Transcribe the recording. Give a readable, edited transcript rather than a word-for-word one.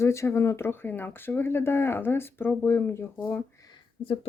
Зазвичай воно трохи інакше виглядає, але спробуємо його записати.